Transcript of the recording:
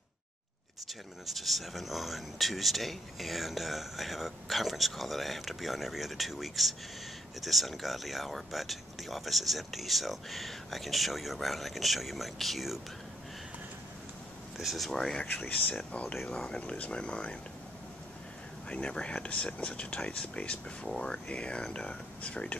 It's 10 minutes to 7 on Tuesday, and I have a conference call that I have to be on every other 2 weeks at this ungodly hour, but the office is empty, so I can show you around and I can show you my cube. This is where I actually sit all day long and lose my mind. I never had to sit in such a tight space before, and it's very difficult.